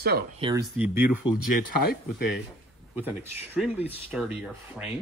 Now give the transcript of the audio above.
So here's the beautiful J-type with an extremely sturdier frame.